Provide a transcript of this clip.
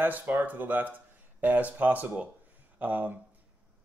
As far to the left as possible.